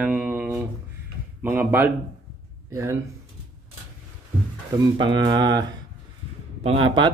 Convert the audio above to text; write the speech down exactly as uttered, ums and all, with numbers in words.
Ng mga bulb. Yan. Itong pang, uh, pang-apat.